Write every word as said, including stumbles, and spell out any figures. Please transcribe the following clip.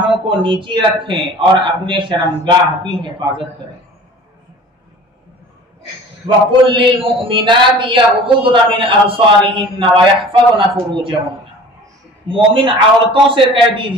को नीची रखें और अपने शर्मगाह की हिफाजत करें। वक़ुल लिल-मुमिनाति यग़ुज़्ज़ुन मिन अबसारिहिन्न व यहफ़ज़्न फ़ुरूजहुन्न। मोमिन औरतों से कह दीजिए।